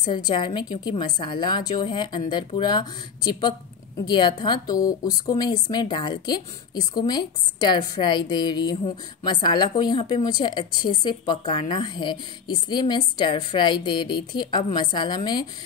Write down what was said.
Jar में, क्योंकि मसाला जो है अंदर पूरा चिपक गया था, तो उसको मैं इसमें डाल के इसको मैं स्टर फ्राई दे रही हूँ। मसाला को यहाँ पे मुझे अच्छे से पकाना है, इसलिए मैं स्टर फ्राई दे रही थी। अब मसाला में